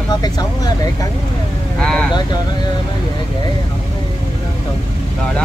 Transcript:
Có cái sóng để cấn đó cho nó dễ không. Rồi đó.